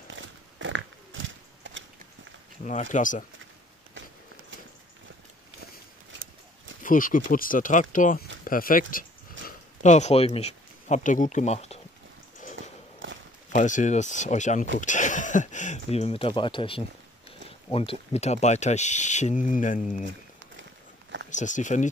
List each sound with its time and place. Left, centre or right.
0.1 s biting: right
2.6 s speech: left
6.8 s speech: left
9.4 s a sound: right
9.8 s speech: left
12.4 s a sound: left
13.0 s walk: right
13.5 s speech: left
21.3 s speech: left